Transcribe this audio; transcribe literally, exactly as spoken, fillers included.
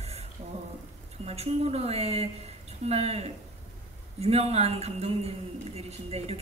어, 정말 충무로에 정말 유명한 감독님들이신데 이렇게.